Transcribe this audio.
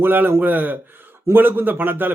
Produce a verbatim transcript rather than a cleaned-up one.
உங்களால் உங்களை உங்களுக்கு இந்த பணத்தால்.